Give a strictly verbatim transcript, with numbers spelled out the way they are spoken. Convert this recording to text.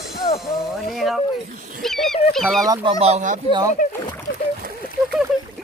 โอ้นี่ครับ คาราลัดเบาๆครับพี่น้อง